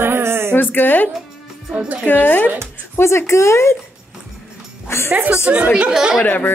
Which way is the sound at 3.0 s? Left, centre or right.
Left.